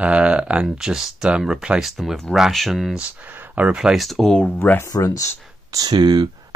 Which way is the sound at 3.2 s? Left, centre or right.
Right.